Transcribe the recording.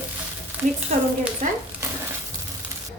Mix करून घ्यायचं आहे.